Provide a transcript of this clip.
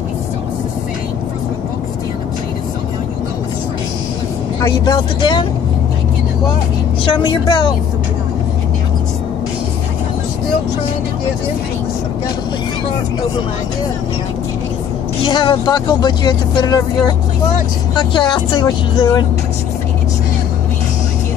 Are you belted in? What? Show me your belt. I'm still trying to get into this. I've got to put the part over my head now. You have a buckle, but you have to put it over your... What? Okay, I see what you're doing.